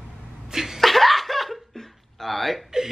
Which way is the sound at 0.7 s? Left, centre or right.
Centre.